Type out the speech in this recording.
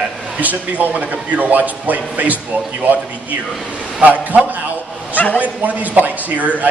You shouldn't be home on a computer watching, playing Facebook. You ought to be here. Come out, join one of these bikes here.